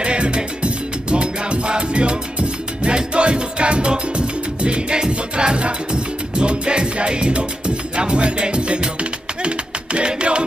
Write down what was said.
Quererme con gran pasión, la estoy buscando sin encontrarla. ¿Dónde se ha ido la mujer de Temión? Temión.